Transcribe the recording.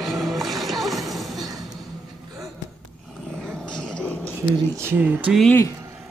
Kitty, kitty.